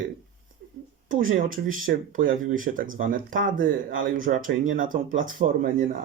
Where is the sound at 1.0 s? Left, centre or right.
Right.